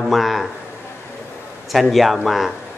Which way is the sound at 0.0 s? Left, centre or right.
Centre.